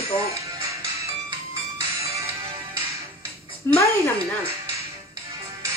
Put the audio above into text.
Ito. Malinamnam.